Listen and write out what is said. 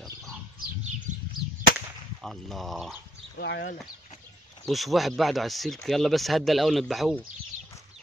الله. اوعى يلا. بص واحد بعده على السلك. يلا بس هدى الأول نذبحوه.